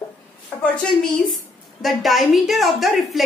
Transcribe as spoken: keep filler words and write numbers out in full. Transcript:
Aperture means the diameter of the reflecting.